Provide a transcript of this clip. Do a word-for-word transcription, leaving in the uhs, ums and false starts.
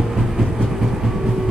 (no speech)